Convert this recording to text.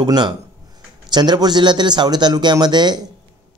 रुग्ण चंद्रपूर जिल्ह्यातील सावली तालुक्यामध्ये.